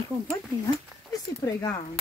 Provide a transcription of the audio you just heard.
Compagnia e si prega anche.